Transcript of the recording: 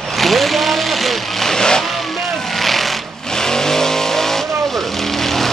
Big out effort. And this takes it over.